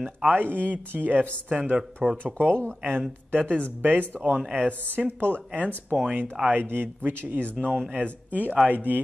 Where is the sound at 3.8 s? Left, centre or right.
Right.